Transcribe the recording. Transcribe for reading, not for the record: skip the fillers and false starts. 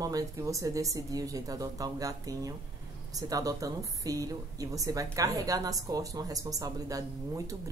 Momento que você decidiu, gente, adotar um gatinho, você está adotando um filho e você vai carregar nas costas uma responsabilidade muito grande.